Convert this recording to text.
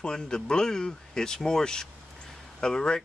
One, the blue, it's more of a